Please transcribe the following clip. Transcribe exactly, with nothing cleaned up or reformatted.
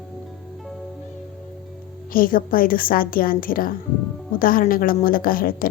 ಹೇಗಪ್ಪ ಇದು ಸಾಧ್ಯ ಅಂತೀರಾ? ಉದಾಹರಣೆಗಳ ಮೂಲಕ ಹೇಳ್ತೇನೆ.